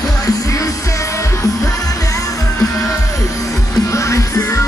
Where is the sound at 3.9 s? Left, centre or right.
Left.